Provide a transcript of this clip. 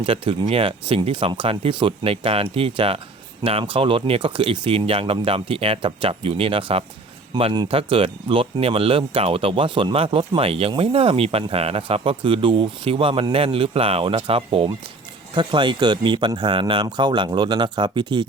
จะถึงเนี่ยสิ่งที่สำคัญที่สุดในการที่จะน้ำเข้ารถเนี่ยก็คือไอซีลยางดำๆที่แอดจับๆอยู่นี่นะครับ มันถ้าเกิดรถเนี่ยมันเริ่มเก่า แต่ว่าส่วนมากรถใหม่ยังไม่น่ามีปัญหานะครับ ก็คือดูซิว่ามันแน่นหรือเปล่านะครับผม ถ้าใครเกิดมีปัญหาน้ำเข้าหลังรถแล้วนะครับ วิธี